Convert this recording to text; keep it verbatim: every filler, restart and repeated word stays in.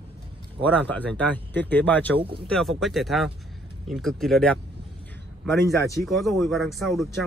Có đàm thoại dành tay, thiết kế ba chấu cũng theo phong cách thể thao, nhìn cực kỳ là đẹp. Màn hình giải trí có rồi và đằng sau được trang.